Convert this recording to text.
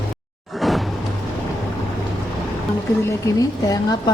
നമുക്കിതിലേക്കിനി തേങ്ങാപ്പാൽ.